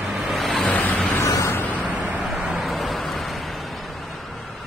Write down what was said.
(no speech)